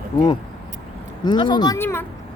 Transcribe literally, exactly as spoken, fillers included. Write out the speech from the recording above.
음. 아, 저도 한 입만.